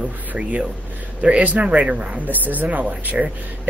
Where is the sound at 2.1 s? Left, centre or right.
Right.